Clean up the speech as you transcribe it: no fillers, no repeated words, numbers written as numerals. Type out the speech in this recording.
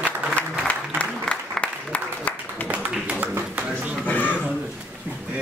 Ευχαριστούμε πολύ.